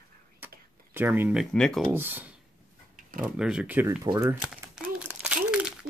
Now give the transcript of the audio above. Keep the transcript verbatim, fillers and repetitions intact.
Jeremy McNichols. Oh, there's your kid reporter. I, I